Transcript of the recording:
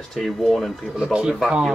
Warning people about Keep calm.